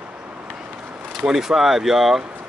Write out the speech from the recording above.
25, y'all.